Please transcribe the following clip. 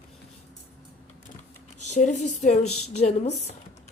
Şerif istiyormuş canımız.